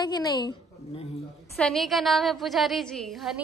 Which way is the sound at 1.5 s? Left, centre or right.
Centre.